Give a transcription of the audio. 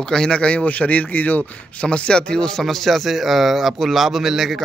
कहीं ना कहीं वो शरीर की जो समस्या थी, उस समस्या से आपको लाभ मिलने के।